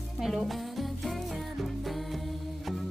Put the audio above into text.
ไม่รู้